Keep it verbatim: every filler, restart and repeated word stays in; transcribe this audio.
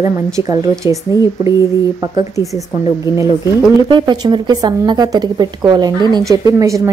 కదా, మంచి కలర్ వచ్చేసింది. ఇప్పుడు ఇది పక్కకు తీసేసుకోండి ఒక గిన్నెలోకి. ఉల్లిపాయ పచ్చిమిరపకాయ సన్నగా తరిగి పెట్టుకోవాలండి. నేను చెప్పిన మెజర్మెంట్.